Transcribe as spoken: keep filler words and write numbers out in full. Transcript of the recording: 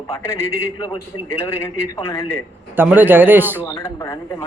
పక్కన డిటిడిసిలోకి వచ్చేసి డెలివరీ నేను తీసుకున్నాను వెళ్ళి. తమ్ముడు జగదీష్. టూ హండ్రెడ్ అనుకోండి అంటే.